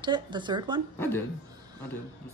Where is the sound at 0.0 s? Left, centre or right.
Centre.